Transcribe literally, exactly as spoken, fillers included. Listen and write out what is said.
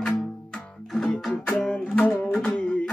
بی تو تنهایی.